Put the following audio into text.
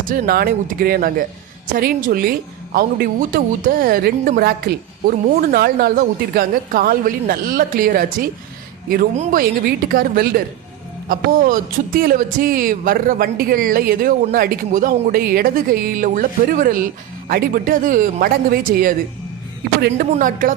நானே ஊற்றிக்கிறேன் நாங்கள். சரின்னு சொல்லி அவங்க இப்படி ஊற்ற ஊற்ற 2 மிராக்கிள் ஒரு 3-4 நாள் தான் ஊற்றிருக்காங்க. கால் வலி நல்லா கிளியர் ஆச்சு. ரொம்ப எங்கள் வீட்டுக்கார் வெல்டர். அப்போது சுத்தியில் வச்சு வர்ற வண்டிகளில் எதையோ ஒன்று அடிக்கும்போது அவங்களுடைய இடது கையில் உள்ள பெருவிரல் அடிபட்டு அது மடங்கவே செய்யாது. இப்போ 2-3 நாட்களாக.